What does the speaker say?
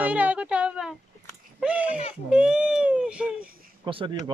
गइरहेको ठाउँमा। कसरी?